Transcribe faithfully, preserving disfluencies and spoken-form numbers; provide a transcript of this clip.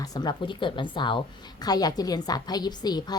สำหรับผู้ที่เกิดวันเสาร์ใครอยากจะเรียนศาสตร์ไพ่ยิปซีไพ่